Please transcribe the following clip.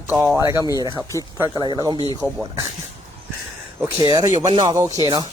กออะไรก็มีนะครับพริกเพิกอะไรแล้วก็มีครบหมด โอเคถ้าอยู่บ้านนอกก็โอเคเนาะ